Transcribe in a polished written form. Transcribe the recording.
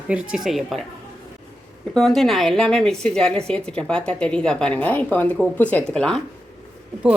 பிரித்து செய்ய போகிறேன். இப்போ வந்து நான் எல்லாமே மிக்ஸி ஜாரில் சேர்த்துட்டேன். பார்த்தா தெரியுதா பாருங்கள். இப்போ வந்து உப்பு சேர்த்துக்கலாம். உப்பு.